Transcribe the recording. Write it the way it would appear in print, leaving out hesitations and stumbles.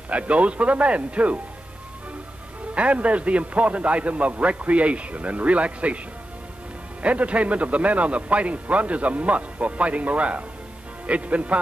That goes for the men, too. And there's the important item of recreation and relaxation. Entertainment of the men on the fighting front is a must for fighting morale. It's been found.